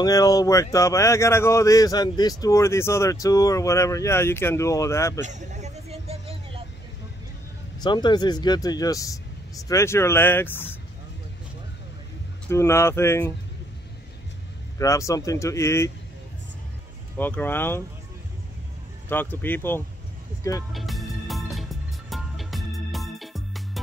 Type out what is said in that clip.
Don't get all worked up. I gotta go this and this tour, this other tour, whatever. Yeah, you can do all that, but sometimes it's good to just stretch your legs, do nothing, grab something to eat, walk around, talk to people. It's good.